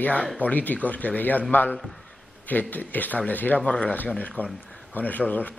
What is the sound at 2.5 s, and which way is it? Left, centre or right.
A man's voice, left.